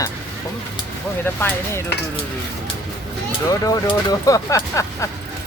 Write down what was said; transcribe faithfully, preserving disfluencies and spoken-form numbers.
ผมผมเห็นแต่ป้ายนี่ดูดูดูดูดูดูดูดูดู